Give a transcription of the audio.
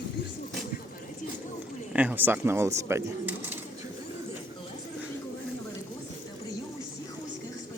Гусак на велосипеді.